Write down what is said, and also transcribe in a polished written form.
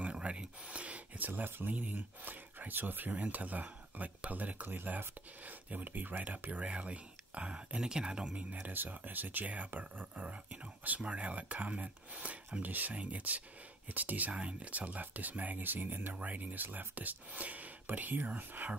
Writing. It's left-leaning, right? So if you're into the, like, politically left, it would be right up your alley. And again, I don't mean that as a jab or a, you know, a smart aleck comment. I'm just saying it's designed, it's a leftist magazine, and the writing is leftist. But here,